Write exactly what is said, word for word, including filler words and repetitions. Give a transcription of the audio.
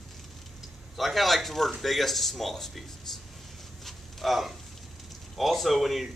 So I kinda like to work biggest to smallest pieces. Um, also, when you